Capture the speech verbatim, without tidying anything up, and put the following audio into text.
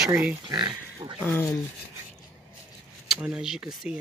Tree. Um, and as you can see,